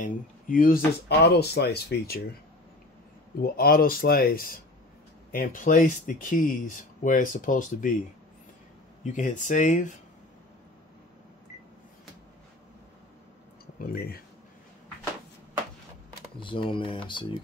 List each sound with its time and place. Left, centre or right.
0.0 s speech: left
3.3 s speech: left
9.0 s speech: left
13.7 s speech: left
16.3 s speech: left